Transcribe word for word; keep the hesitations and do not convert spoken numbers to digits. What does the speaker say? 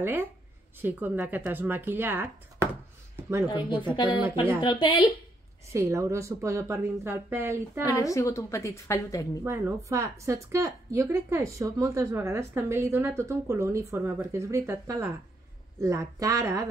Així com de que t'has maquillat. Bueno, que en veritat Ai, m'ho he ficat t'has maquillat. per Dintre el pèl. Sí, l'Aurora s'ho posa per dintre el pèl i tal. Bueno, ha sigut un petit fallo tècnic. Bueno, fa... Saps que jo crec que això moltes vegades també li dona tot un color uniforme, perquè és veritat que la, la cara.